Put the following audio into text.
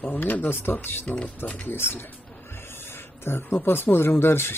Вполне достаточно вот так, если. Так, ну посмотрим дальше.